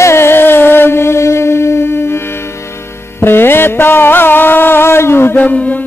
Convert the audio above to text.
Treta Yuga.